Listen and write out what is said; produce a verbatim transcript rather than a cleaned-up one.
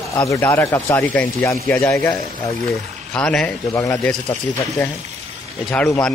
अब डायरेक्ट अफसारी का इंतज़ाम किया जाएगा। और ये खान है जो बांग्लादेश से तशरीफ़ रखते हैं, ये झाड़ू मारने।